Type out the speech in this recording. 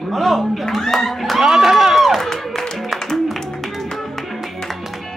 Hello.